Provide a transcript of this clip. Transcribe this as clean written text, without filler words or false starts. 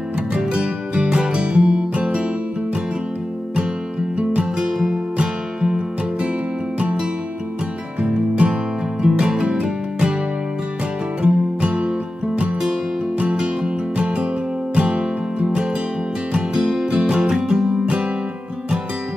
(no speech)